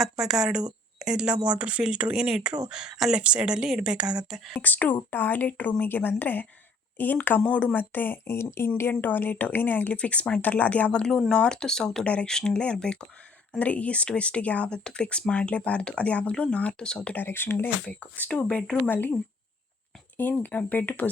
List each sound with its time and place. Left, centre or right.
0.0 s a woman's voice: centre
4.5 s speech: left
8.4 s speech: left
8.9 s speech: left
9.9 s speech: left
11.3 s speech: centre
12.0 s speech: left
13.6 s speech: left
17.2 s speech: left
17.8 s speech: left
18.9 s speech: left
20.3 s speech: left